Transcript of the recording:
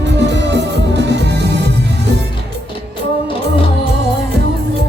โอ้ น้อง